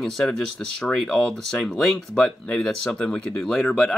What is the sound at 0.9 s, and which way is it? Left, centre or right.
Speech, centre.